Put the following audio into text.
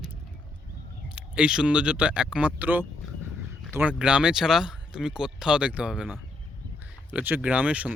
এই সৌন্দর্যটা একমাত্র তোমার গ্রামে ছাড়া তুমি কোথাও দেখতে পাবে না। এটা হচ্ছে গ্রামের সৌন্দর্য।